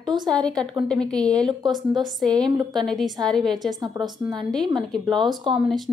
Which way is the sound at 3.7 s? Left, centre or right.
Centre.